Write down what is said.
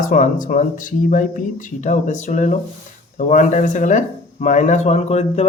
One সমান three by P, থ্রিটা ওপেস চলে এলো। তো ওয়ানটা এসে গেলে মাইনাস ওয়ান করে দিতে।